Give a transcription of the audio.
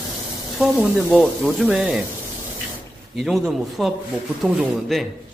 수압은 근데 뭐 요즘에 이 정도 뭐 수압 뭐 보통 정도인데.